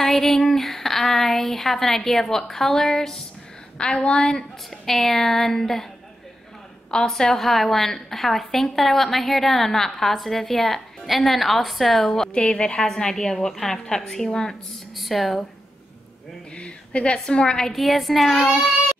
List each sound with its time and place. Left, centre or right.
0.0 s speech: centre
3.7 s a woman's voice: left
4.8 s a woman's voice: centre
6.9 s a woman's voice: centre
12.4 s speech: centre
15.0 s speech: centre
16.5 s a woman's voice: centre